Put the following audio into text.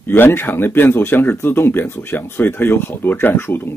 原厂的变速箱是自动变速箱，所以它有好多战术动。